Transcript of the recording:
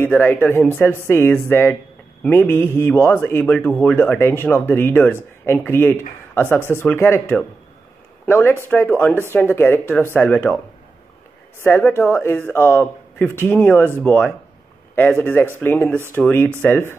The writer himself says that maybe he was able to hold the attention of the readers and create a successful character. Now let's try to understand the character of Salvator. Salvator is a 15 years boy, as it is explained in the story itself.